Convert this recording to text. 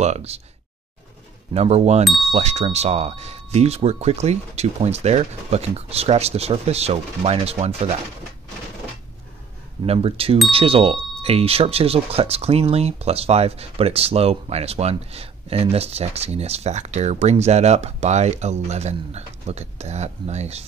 Plugs. Number 1, flush trim saw. These work quickly, 2 points there, but can scratch the surface, so -1 for that. Number 2, chisel. A sharp chisel cuts cleanly, +5, but it's slow, -1. And the sexiness factor brings that up by 11. Look at that nice.